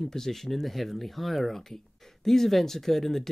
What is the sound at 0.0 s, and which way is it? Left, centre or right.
Speech, centre.